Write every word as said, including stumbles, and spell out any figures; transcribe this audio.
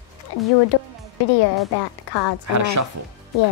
You were doing a video about cards. How to I, shuffle. Yeah.